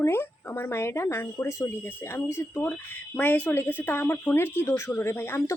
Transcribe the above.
আমার মায়েরা নাং করে চলে গেছে। আমি বলছি তোর মায়ে চলে গেছে, তা আমার ফোনের কি দোষ হলো রে ভাই? আমি তো।